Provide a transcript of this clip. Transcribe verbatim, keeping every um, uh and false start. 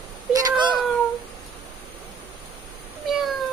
Meow.